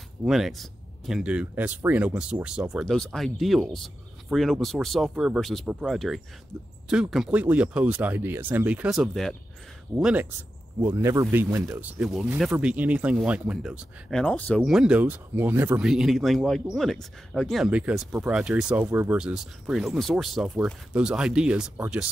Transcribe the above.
Linux can do as free and open source software. Those ideals, free and open source software versus proprietary, two completely opposed ideas. And because of that, Linux will never be Windows. It will never be anything like Windows. And also, Windows will never be anything like Linux. Again, because proprietary software versus free and open source software, those ideas are just